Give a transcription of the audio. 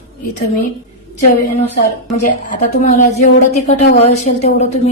इथं मी चवीनुसार, म्हणजे आता तुम्हाला जेवढं तिखट हवं असेल तेवढं तुम्ही.